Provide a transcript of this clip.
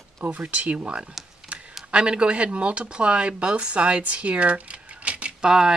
over T1. I'm going to go ahead and multiply both sides here by